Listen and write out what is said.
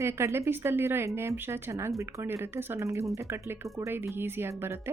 ಕಡಲೆ ಬೀಜದಲ್ಲಿರೋ ಎಣ್ಣೆ ಅಂಶ ಚೆನ್ನಾಗಿ ಬಿಟ್ಕೊಂಡಿರುತ್ತೆ. ಸೊ ನಮಗೆ ಉಂಡೆ ಕಟ್ಟಲಿಕ್ಕೂ ಕೂಡ ಇದು ಈಸಿಯಾಗಿ ಬರುತ್ತೆ.